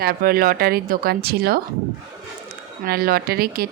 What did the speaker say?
তারপরে লটারির দোকান ছিল, মানে লটারি।